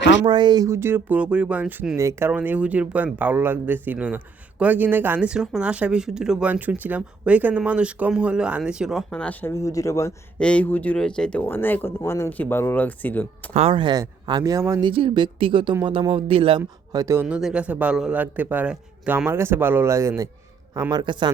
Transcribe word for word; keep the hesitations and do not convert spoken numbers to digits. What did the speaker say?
আমরা এই হুজুরের পুরোপুরি বয়ান শুনি নাই, কারণ এই হুজুরের বয়ান ভালো লাগতেছিল না। কয়েকদিন আগে আনিস রহমান আশরাফী হুজুরের বয়ান শুনছিলাম, ওইখানে মানুষ কম হলেও আনিসুর রহমান আশরাফী হুজুরের বয়ান এই হুজুরের চাইতে অনেক অনেক অনেক বেশি ভালো লাগছিল। আর হ্যাঁ, আমি আমার নিজের ব্যক্তিগত মতামত দিলাম, হয়তো অন্যদের কাছে ভালো লাগতে পারে, তো আমার কাছে ভালো লাগে নাই। আমার কাছে।